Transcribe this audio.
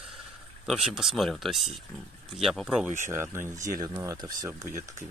В общем, посмотрим. То есть я попробую еще одну неделю, но это все будет,